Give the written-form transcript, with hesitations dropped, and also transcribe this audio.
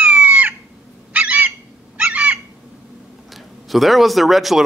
So there was the red-shouldered